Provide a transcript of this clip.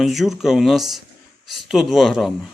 Маньчжурка у нас 102 грами.